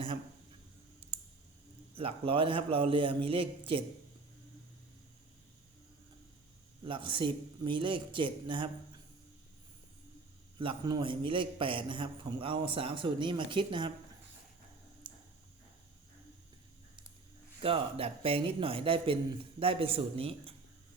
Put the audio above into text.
นะครับ หลักร้อยนะครับรอเรือมีเลข7หลัก10มีเลข7นะครับ หลักหน่วยมีเลข8นะครับ ผมเอา3สูตรนี้มาคิดนะครับ ก็ดัดแปลงนิดหน่อยได้เป็นสูตรนี้